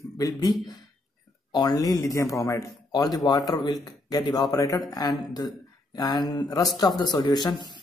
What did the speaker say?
will be only lithium bromide. All the water will get evaporated and rest of the solution